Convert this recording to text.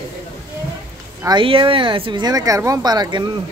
Ahí lleven suficiente carbón para que